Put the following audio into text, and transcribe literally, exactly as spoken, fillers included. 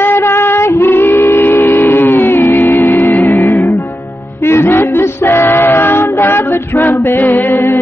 I hear? Is it the sound of a trumpet?